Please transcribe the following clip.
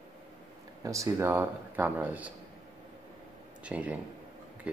You can see the camera is changing. Okay.